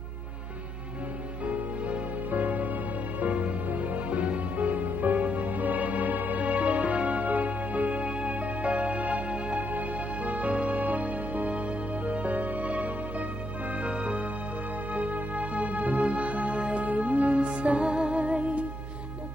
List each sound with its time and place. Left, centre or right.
1.4 s music: right